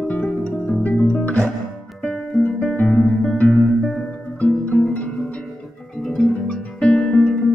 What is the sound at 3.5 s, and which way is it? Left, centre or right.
Music, centre.